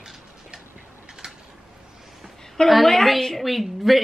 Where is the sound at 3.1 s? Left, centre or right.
Centre.